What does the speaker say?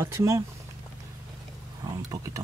Ottimo. Un poquito.